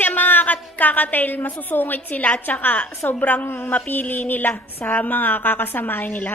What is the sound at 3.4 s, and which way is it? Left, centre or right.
Speech, left.